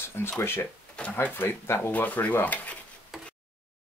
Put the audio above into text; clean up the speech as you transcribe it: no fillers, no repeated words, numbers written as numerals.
And squish it. And hopefully that will work really well.